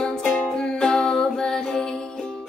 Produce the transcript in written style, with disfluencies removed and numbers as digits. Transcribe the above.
Nobody.